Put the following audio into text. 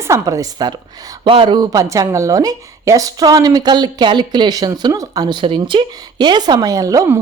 సంప్రదిస్తారు. వారు పంచాంగంలోని ఎస్ట్రానమికల్ క్యాలిక్యులేషన్స్ను అనుసరించి ఏ సమయంలో